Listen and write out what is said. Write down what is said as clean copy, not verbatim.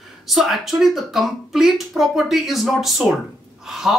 So actually the complete property is not sold. Half.